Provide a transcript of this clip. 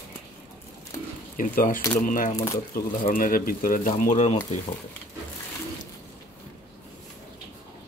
কিন্তু আসলে মনে হয় আমার যতটুকু ধারণার ভিতরে জাম্বুরার মতোই হবে।